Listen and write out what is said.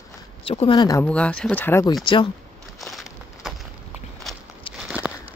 조그마한 나무가 새로 자라고 있죠.